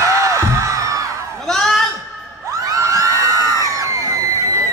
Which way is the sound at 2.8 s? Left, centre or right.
Right.